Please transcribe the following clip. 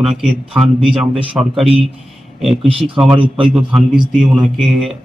ওনাকে ধান বীজ, আমাদের সরকারি কৃষি খামারে উৎপাদিত ধান বীজ দিয়ে ওনাকে।